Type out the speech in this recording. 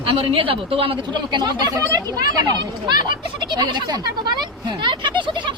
আমি ওরে নিয়ে যাবো, তো আমাকে ছোট লোক কেন বলতেছে? কেন? মা ভক্তের সাথে কিভাবে এই যে দেখছেন? সংসার করবো বলেন? হ্যাঁ। খাতে সুতি সব।